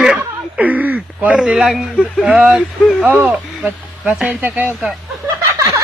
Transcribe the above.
Konti lang, oh, pasensya kayo ka.